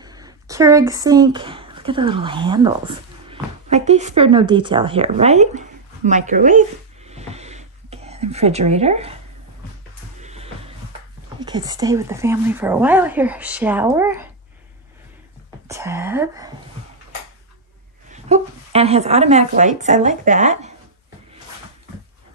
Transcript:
Keurig sink. Look at the little handles. Like they spared no detail here, right? Microwave, refrigerator. You could stay with the family for a while here. Shower, tub. Oh, and it has automatic lights. I like that.